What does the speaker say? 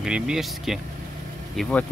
Гребижский. И вот